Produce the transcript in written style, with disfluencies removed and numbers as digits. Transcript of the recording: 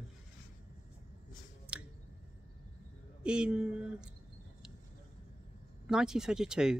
In 1932,